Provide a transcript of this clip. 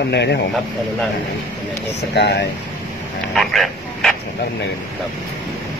ดำเนินเนี่ยผม ครับถนนราชดำเนิน สกาย ถนนราชดำเนิน ครับ